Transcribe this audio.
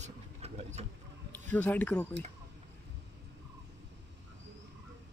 इसको साइड करो कोई।